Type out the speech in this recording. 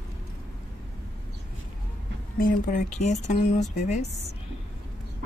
Miren, por aquí están unos bebés.